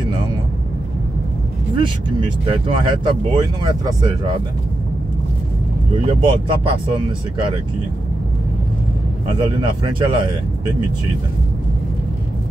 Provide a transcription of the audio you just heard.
Não, ó. Vixe, que mistério. Tem uma reta boa e não é tracejada. Eu ia botar passando nesse cara aqui. Mas ali na frente ela é permitida.